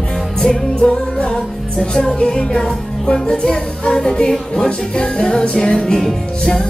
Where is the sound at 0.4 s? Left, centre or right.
Centre.